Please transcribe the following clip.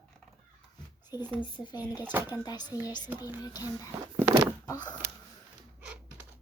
8. sınıfa yeni geçerken dersin yarısını bilmiyorken ben. Oh.